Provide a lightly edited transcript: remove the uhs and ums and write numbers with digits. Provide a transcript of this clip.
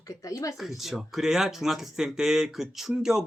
좋겠다. 이 말씀이시죠. 그렇죠. 그래야 중학생 때의 그 충격.